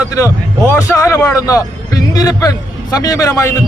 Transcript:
ഓശാന പാടുന്ന പിന്തിരിപ്പൻ സമീപനമായി ഇന്ന്.